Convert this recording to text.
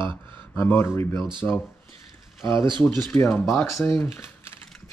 My motor rebuild. So this will just be an unboxing. If